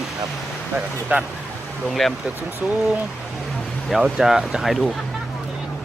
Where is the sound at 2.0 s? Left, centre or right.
Centre.